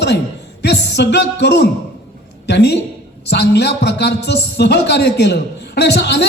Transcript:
नाही, ते सगळं करून त्यांनी चांगल्या प्रकारचं सहकार्य केलं. आणि अशा अनेक.